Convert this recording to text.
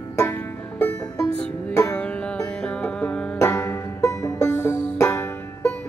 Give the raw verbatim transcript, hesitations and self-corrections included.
To your loving arms.